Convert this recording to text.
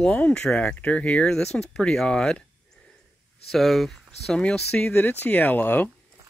Lawn tractor here. This one's pretty odd. So some you'll see that it's yellow.